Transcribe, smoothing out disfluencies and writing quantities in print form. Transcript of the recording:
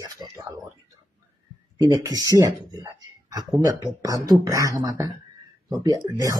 Αυτό το αλώνητο. Την εκκλησία του δηλαδή. Ακούμε από παντού πράγματα τα οποία δεν